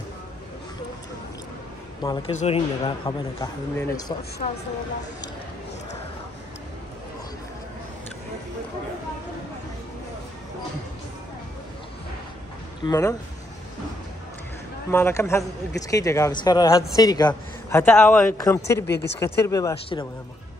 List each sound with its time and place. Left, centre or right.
2.0 s a man's voice: left
4.4 s a man's voice: left
12.8 s a man's voice: centre
14.9 s a man's voice: centre
18.9 s speech: left
19.1 s a man's voice: centre